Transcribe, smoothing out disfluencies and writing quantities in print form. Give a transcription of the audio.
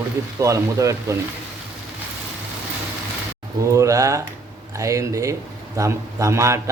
ఉడికించుకోవాలి మూత పెట్టుకొని. కూర అయింది. టమాటా.